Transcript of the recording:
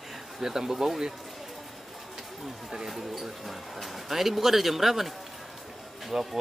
Biar tambah bau ya. Kita lihat dulu. Wih, mantap. Kang Edi buka dari jam berapa nih? 20.